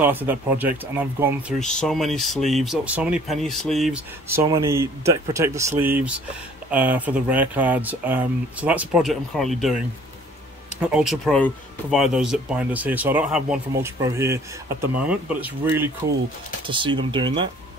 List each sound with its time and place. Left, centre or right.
0.0 s speech: centre
10.8 s speech: centre